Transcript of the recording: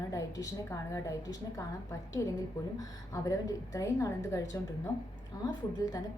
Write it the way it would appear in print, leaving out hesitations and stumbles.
ഡയറ്റീഷ്യനെ കാണുക. ഡയറ്റീഷ്യനെ കാണാൻ പറ്റിയില്ലെങ്കിൽ പോലും അവരവൻ്റെ ഇത്രയും നാളെന്ത് കഴിച്ചുകൊണ്ടിരുന്നോ ആ ഫുഡിൽ തന്നെ.